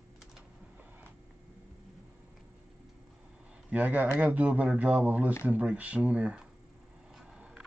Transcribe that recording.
Yeah, I got to do a better job of listing breaks sooner.